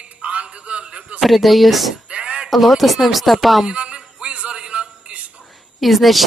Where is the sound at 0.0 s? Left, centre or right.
Right.